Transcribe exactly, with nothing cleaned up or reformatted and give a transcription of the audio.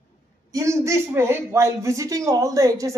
In this way, while visiting all the edges.